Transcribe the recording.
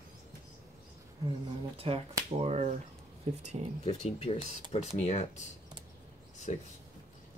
And then attack for 15. 15 pierce puts me at 6.